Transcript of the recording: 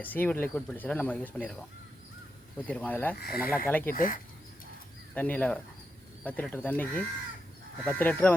Seaweed liquid பிடிச்சல நம்ம use பண்ணியிருக்கோம், ஊற்றிருக்கோம். அதில் அதை நல்லா கலக்கிட்டு தண்ணியில் 10 லிட்டர் தண்ணிக்கு இந்த 10 லிட்டரை.